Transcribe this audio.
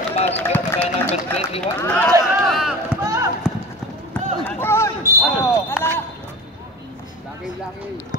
Basket by number 21. Lucky, lucky.